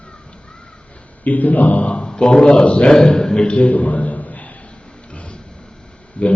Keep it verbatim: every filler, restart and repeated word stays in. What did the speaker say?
اتنا کوڑا زہر مٹھے توں بن جاندا ہے۔